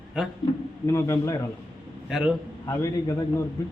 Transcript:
ಹಾಂ. ನಿಮ್ಮ ಬೆಂಬಲ ಇರಲ್ಲ. ಯಾರು? ಹಾವೇರಿ ಗದಗ್ನವ್ರು ಬಿಟ್ಟು.